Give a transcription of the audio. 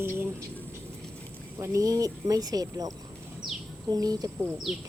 ง วันนี้ไม่เสร็จหรอก พรุ่งนี้จะปลูกอีก